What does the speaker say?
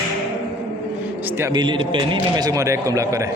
Setiap bilik depan ni memang semua ada aircon belakang dah.